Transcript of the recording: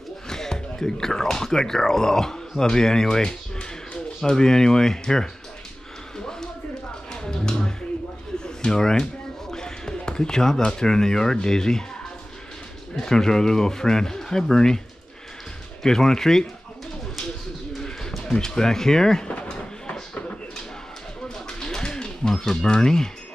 Good girl. Good girl, though. Love you anyway. Love you anyway. Here. You all right? Good job out there in the yard, Daisy. Here comes our little friend. Hi, Bernie. You guys want a treat? Reach back here. One for Bernie.